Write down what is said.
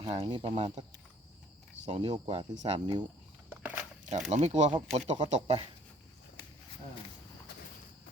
ห่างนี่ประมาณสัก2 นิ้วกว่าถึง3 นิ้ว ครับเราไม่กลัวครับฝนตกก็ตกไป